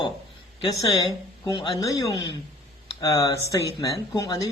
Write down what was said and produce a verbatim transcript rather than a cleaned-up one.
Kasi kung ano yung uh, statement, kung ano.